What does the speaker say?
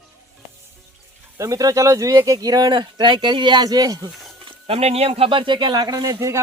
તો મિત્રો, ચલો જોઈએ કે કિરણ ટ્રાય કરી રહ્યા છે. તમને નિયમ ખબર છે કે લાકડાને.